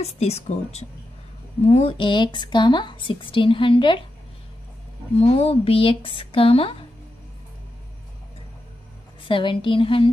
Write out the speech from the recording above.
తీసుకోవచ్చు. Move AX comma 1600, move BX comma 1700.